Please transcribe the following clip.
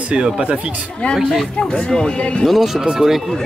C'est Patafix. Non, non, c'est pas collé.